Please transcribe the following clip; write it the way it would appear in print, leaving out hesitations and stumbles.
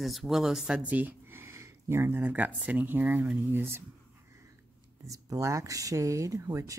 This Willow Sudsy yarn that I've got sitting here. I'm going to use this black shade, which